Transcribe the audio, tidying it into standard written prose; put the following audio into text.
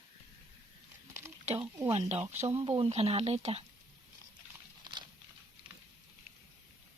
ดอกอ้วนดอกสมบูรณ์ขนาดเลยจ้ะ